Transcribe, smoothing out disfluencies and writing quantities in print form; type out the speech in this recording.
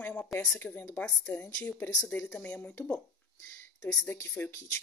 É uma peça que eu vendo bastante e o preço dele também é muito bom. Então, esse daqui foi o kit.